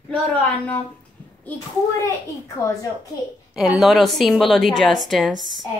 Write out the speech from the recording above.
Loro hanno il cuore, il coso che È il loro simbolo di Justice.